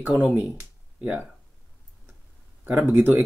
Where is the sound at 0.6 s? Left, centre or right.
Right.